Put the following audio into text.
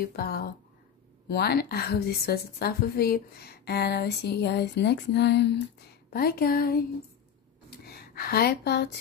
Pile 1. I hope this was insightful for you, and I will see you guys next time. Bye guys. Hi pile.